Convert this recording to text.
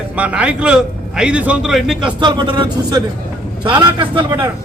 మా నాయకులు 5 సంవత్సరాలు ఎన్ని కష్టాలు పడ్డారో చూశాను నేను. చాలా కష్టాలు పడ్డారు.